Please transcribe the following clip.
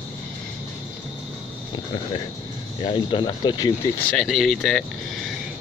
Já jim to natočím ty ceny, víte.